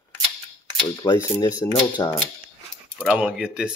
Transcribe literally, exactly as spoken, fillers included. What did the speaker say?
Replacing this in no time. But I'm gonna get this.